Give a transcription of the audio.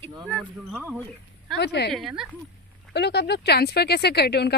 हाँ, हो जाएगा। हो जाएगा ना? वो लोग, आप लोग ट्रांसफर कैसे करते हो उनका?